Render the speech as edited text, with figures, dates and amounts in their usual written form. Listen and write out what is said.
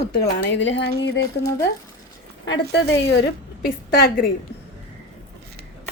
മുത്തുകളാണ് ഇതിൽ ഹാങ് ചെയ്തേക്കുന്നത്. അടുത്തത് ഈ ഒരു പിസ്ത ഗ്രീൻ.